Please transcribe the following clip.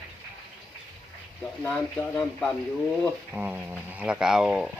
เจาะน้ำ เจาะน้ำปั๊มอยู่ แล้วก็เอา